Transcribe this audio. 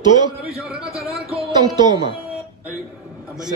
Então toma.